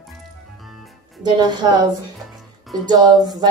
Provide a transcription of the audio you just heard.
Then I have the Dove.